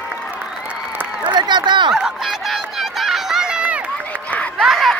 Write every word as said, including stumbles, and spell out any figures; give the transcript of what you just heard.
¡Dale, Cata! ¡Dale, Cata! ¡Dale! ¡Dale!